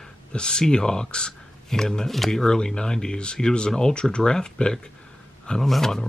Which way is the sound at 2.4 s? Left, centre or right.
Centre.